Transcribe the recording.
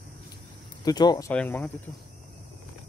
Itu cowok sayang banget itu.